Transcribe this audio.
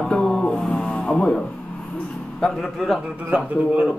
Itu apa ya? Dang dulu dulu dang dulu dulu dang dulu dulu.